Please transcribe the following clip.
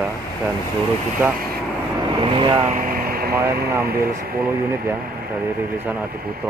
Dan seluruh juga ini yang kemarin ngambil 10 unit ya dari rilisan Adiputro.